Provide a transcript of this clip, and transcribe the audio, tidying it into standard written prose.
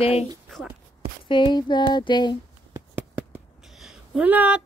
Day. Clap. Save the day. We're not.